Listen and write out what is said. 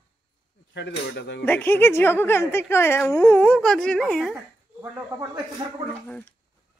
ଛାଡ଼ିଦେବ ଏଟା ତାକୁ। ଦେଖିକି ଝିଅକୁ କେମିତି କହେ ଉ ଉ କରୁଛି ନି।